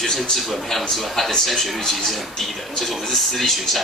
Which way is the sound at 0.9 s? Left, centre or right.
Centre.